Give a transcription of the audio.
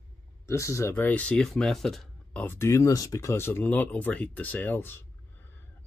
This is a very safe method of doing this because it'll not overheat the cells.